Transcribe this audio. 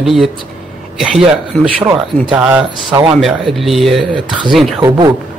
إحياء المشروع نتاع الصوامع لتخزين الحبوب.